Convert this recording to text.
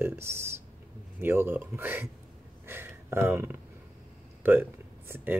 Because YOLO. But in